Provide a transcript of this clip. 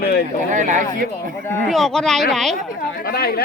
เลย ได้หลายคลิป พี่ออกก็ได้ไหน ก็ได้อีกแล้ว